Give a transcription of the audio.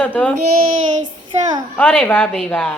તો ગેસ. અરે વાહ ભાઈ વાહ.